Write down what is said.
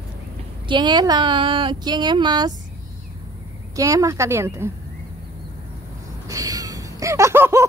¿Quién es más caliente?